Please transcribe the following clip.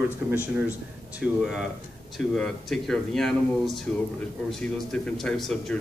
Commissioners to take care of the animals, to oversee those different types of